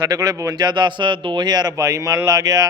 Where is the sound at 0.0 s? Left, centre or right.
Right.